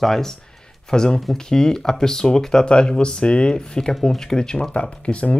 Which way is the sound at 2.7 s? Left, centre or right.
Left.